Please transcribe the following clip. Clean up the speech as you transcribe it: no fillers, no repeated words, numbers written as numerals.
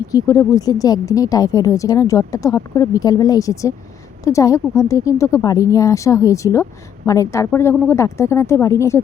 কী করে বুঝলেন যে একদিনেই টাইফয়েড হয়েছে, কেন জ্বরটা তো হট করে বিকালবেলা এসেছে। তো যাই হোক, ওখান থেকে কিন্তু ওকে বাড়ি নিয়ে আসা হয়েছিল। মানে তারপরে যখন ওকে ডাক্তারখানাতে বাড়ি নিয়ে এসে।